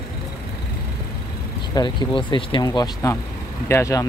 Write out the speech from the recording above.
Espero que vocês tenham gostado. Viajando.